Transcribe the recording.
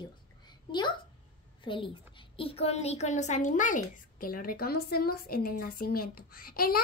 Dios feliz. Y con los animales, que lo reconocemos en el nacimiento. El